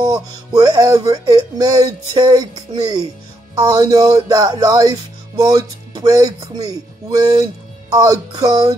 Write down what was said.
Wherever it may take me, I know that life won't break me when I come.